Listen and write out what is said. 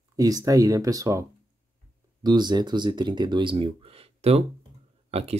E está aí, né, pessoal? 232 mil. Então, aqui